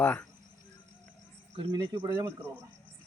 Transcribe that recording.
વાહ. ગરમી નાખવી પડે એમ જ કરવું પડે.